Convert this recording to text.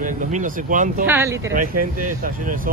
En el 2000 no sé cuánto. Ah, literal. No hay gente, está lleno de